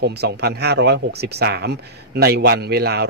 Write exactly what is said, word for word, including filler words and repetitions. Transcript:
คม สองพันห้าร้อยหกสิบสาม ในวันเวลา